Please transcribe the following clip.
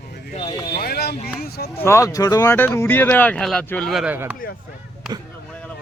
সব ছোট মাঠের উড়িয়ে দেওয়া খেলা চলবে এখন।